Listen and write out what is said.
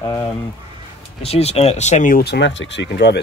This is a semi-automatic, so you can drive it.